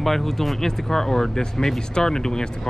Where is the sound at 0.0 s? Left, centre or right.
Centre.